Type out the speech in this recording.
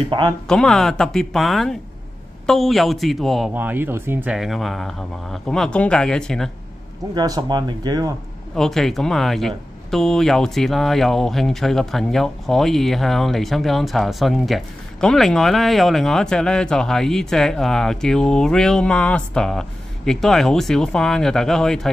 版。咁啊，特別版都有折喎，哇！呢度先正啊嘛，係嘛？咁啊，公價幾多錢呢？公價10萬零幾啊嘛。 OK，咁啊，亦都有折啦。有興趣嘅朋友可以向黎昌錶查詢嘅。咁另外呢，有另外一隻呢，就係呢隻啊叫 Real Master，亦都係好少翻嘅，大家可以睇。